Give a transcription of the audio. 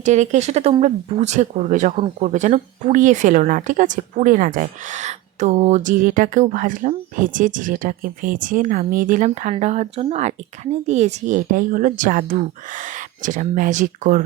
রেখে সেটা তোমরা বুঝে করবে যখন করবে, যেন পুড়িয়ে ফেলো না, ঠিক আছে, পুড়ে না যায়। তো জিরেটাকেও ভাজলাম, ভেজে জিরেটাকে ভেজে নামিয়ে দিলাম ঠান্ডা হওয়ার জন্য। আর এখানে দিয়েছি, এটাই হলো জাদু, যেটা ম্যাজিক করবে।